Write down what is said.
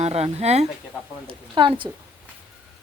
ആറാണ്. കാണിച്ചു.